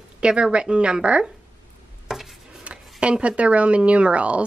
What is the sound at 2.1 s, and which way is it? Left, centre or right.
Chopping, centre.